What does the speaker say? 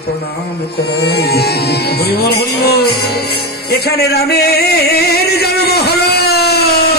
প্রণাম করার। হরিবল হরিবল। এখানে রামের জন্ম হলো।